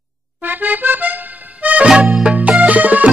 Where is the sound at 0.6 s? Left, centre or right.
Right.